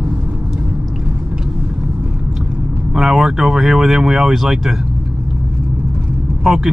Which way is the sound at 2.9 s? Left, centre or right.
Centre.